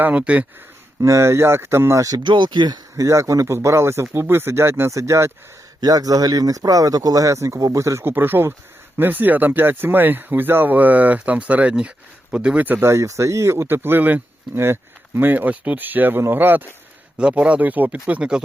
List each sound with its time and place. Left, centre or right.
0.0 s speech: right
1.0 s speech: right
2.0 s speech: right
2.9 s speech: right
4.9 s speech: right
5.8 s speech: right
8.0 s speech: right; by 12.6 s centre
12.8 s speech: right
15.3 s speech: right
17.2 s speech: centre
18.1 s speech: centre